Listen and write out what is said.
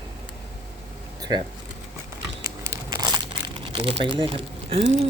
ครับ ดูกันไปเรื่อยครับ